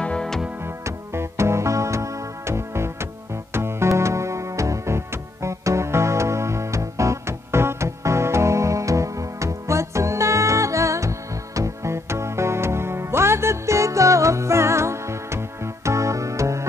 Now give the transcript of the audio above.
What's the matter? Why the big old frown?